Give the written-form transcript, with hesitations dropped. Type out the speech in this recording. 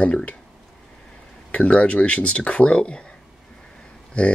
100. Congratulations to Crow.